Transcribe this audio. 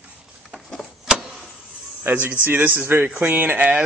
As you can see, this is very clean as